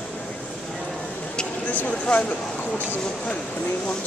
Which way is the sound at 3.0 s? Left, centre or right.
Centre.